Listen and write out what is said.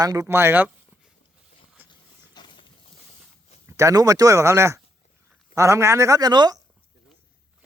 างดุดใหม่ครับ จานุมาช่วยป่ะครับเนี่ย ทำงานเลยครับจานุ